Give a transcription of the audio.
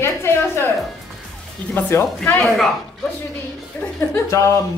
やっちゃいましょうよ。いきますよ。はい。5周でいい？じゃあ。